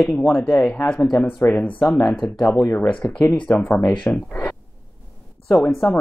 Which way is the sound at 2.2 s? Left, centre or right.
Left.